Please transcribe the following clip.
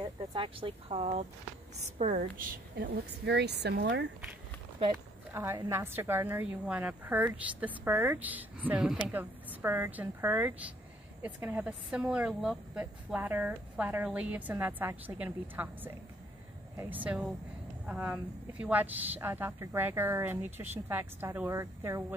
That's actually called spurge, and it looks very similar, but in Master Gardener you want to purge the spurge, so think of spurge and purge. It's going to have a similar look but flatter leaves, and that's actually going to be toxic. Okay, so if you watch Dr. Greger and nutritionfacts.org, there